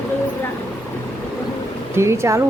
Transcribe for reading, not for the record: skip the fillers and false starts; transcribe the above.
TV ચાલુ.